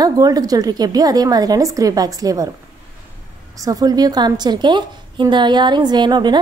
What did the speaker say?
Gold ஜுவல்லரிக்கு எப்படியோ அதே மாதிரியான ஸ்க்ரூ பேக்ஸ்லேயே வரும். So full view காமிச்சிருக்கேன். இந்த இயரிங்ஸ் வேணும் அப்படின்னா.